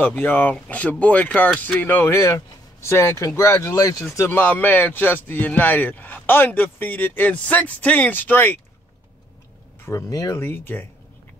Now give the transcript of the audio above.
Up, y'all? It's your boy Karceno here, saying congratulations to my Manchester United, undefeated in 16 straight Premier League games.